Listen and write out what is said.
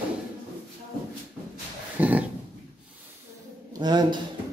And